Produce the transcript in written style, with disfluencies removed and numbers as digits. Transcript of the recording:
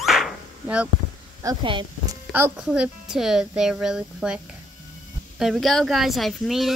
Nope. Okay. I'll clip to there really quick. There we go, guys. I've made it.